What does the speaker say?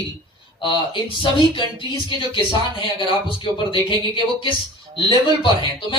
इन सभी कंट्रीज के जो किसान हैं, अगर आप उसके ऊपर देखेंगे कि वो किस लेवल पर हैं, तो मैं।